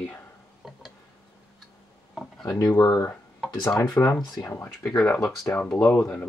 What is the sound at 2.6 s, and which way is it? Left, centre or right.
Speech, left.